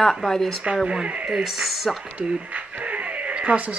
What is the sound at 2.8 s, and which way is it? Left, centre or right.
Cat, right.